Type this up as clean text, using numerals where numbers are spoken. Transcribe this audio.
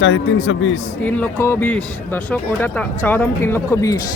চাই 320। 3,20,000। দর্শক, ওটা চাওয়া দাম 3,20,000।